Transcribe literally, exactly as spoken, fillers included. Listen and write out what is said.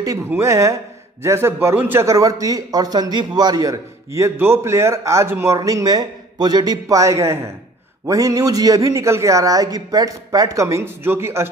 हुए हैं, जैसे वरुण चक्रवर्ती और संदीप वारियर, ये दो प्लेयर आज मॉर्निंग में पॉजिटिव पाए गए हैं। वहीं न्यूज ये भी निकल के आ रहा है कि पैट पैट कमिंग्स जो कि।